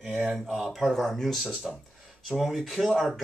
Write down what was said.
and part of our immune system. So when we kill our